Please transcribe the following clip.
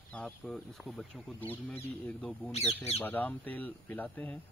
आप इसको बच्चों को दूध में भी 1-2 बूंद जैसे बादाम तेल पिलाते हैं।